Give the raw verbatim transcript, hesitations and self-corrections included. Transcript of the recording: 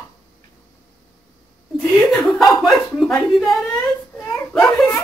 Do you know how much money that is? Let me